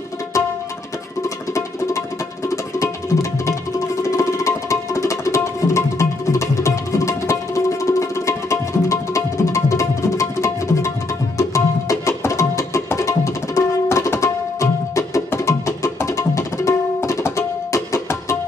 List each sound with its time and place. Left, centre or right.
2.5 s music: left